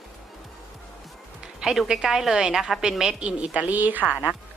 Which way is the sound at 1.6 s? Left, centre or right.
Centre.